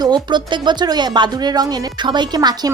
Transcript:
তো ও প্রত্যেক বছর ওই বাদুড়ের রং এনে সবাইকে মাখিয়ে।